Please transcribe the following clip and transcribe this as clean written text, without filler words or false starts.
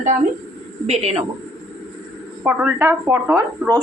আমি বেটে নেব। পটল, রসুন।